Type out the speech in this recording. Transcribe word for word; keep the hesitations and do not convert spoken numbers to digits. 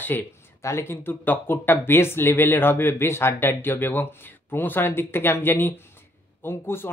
আসে, তাহলে কিন্তু টক্করটা বেশ লেভেলের হবে, বেশ হাড্ডাহাড্ডি হবে। এবং প্রমোশনের দিক থেকে আমি জানি অঙ্কুশ।